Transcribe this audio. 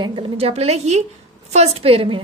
Angle. म्हणजे आपल्याला ही first pair मिळाली.